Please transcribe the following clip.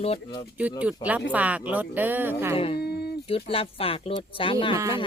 รถ จุดรับฝากรถเด้อค่ะ จุดรับฝากรถสามารถมา